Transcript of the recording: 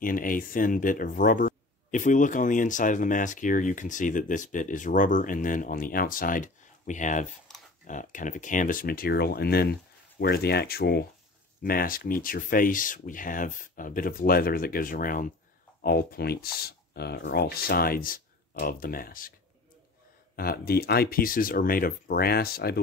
in a thin bit of rubber. If we look on the inside of the mask here, you can see that this bit is rubber, and then on the outside we have kind of a canvas material, and then where the actual mask meets your face, we have a bit of leather that goes around all points or all sides of the mask. The eyepieces are made of brass, I believe.